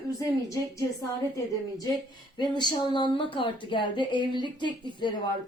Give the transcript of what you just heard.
Üzemeyecek, cesaret edemeyecek ve nişanlanma kartı geldi. Evlilik teklifleri var.